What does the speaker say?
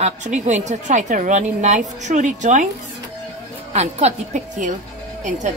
Actually going to try to run a knife through the joints and cut the pigtail into